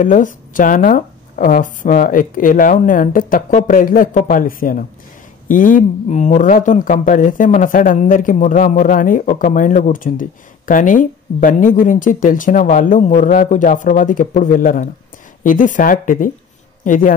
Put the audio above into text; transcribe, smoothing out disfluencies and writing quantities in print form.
చాలా ఎలా ఉన్నాయంటే తక్కువ ప్రైస్లో ఎక్కువ పాలసీ అన్న. ఈ ముర్రాతో కంపేర్ చేస్తే మన సైడ్ అందరికీ ముర్రా ముర్రా అని ఒక మైండ్లో కూర్చుంది. కానీ బన్నీ గురించి తెలిసిన వాళ్ళు ముర్రాకు జాఫరాబాద్కి ఎప్పుడు వెళ్ళరన్న. ఇది ఫ్యాక్ట్. ఇది.